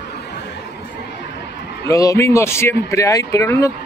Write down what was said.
Los domingos siempre hay, pero no.